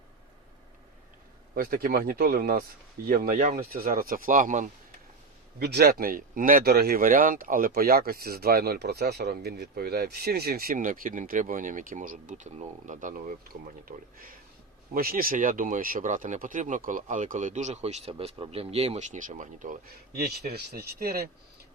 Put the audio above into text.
Ось такі магнітоли в нас є в наявності. Зараз це флагман. Бюджетний, недорогий варіант, але по якості з 2.0 процесором він відповідає всім-всім-всім необхідним требуванням, які можуть бути, ну, на даному випадку магнітолі. Мощніше, я думаю, що брати не потрібно, але коли дуже хочеться, без проблем, є і мощніші магнітоли. Є 464.